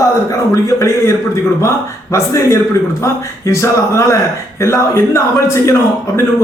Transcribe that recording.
அதற்கான வழிகளை ஏற்படுத்தி கொடுப்பான், வசதிகளை ஏற்படுத்தி கொடுப்பான் இன்ஷா அல்லாஹ். அதனால எல்லாம் என்ன அமல் செய்யணும் அப்படின்னு.